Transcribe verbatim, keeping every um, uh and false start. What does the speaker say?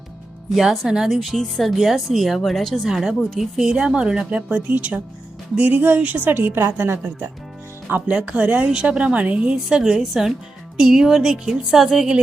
या सणादिवशी सगळ्या स्त्रिया वडाच्या झाडाभोवती फेऱ्या मारून आपल्या पतीच्या दीर्घ आयुष्यासाठी प्रार्थना करतात. आपल्या खऱ्या आयुष्याप्रमाणे हे सगळे सण टी व्हीवर देखील साजरे केले.